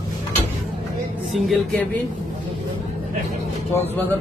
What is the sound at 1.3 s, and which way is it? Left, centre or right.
Speech, centre.